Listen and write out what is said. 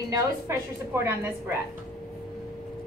Nose pressure support on this breath.